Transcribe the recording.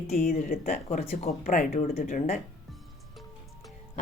ചെയ്തെടുത്ത കുറച്ച് കൊപ്ര ഇട്ട് കൊടുത്തിട്ടുണ്ട്.